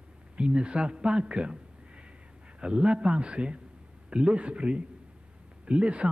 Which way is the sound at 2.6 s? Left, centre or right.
Right.